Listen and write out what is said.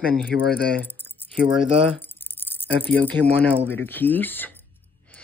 And here are the FEOK1 elevator keys.